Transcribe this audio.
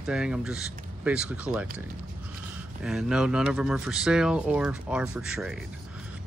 Thing. I'm just basically collecting. And no, none of them are for sale or are for trade.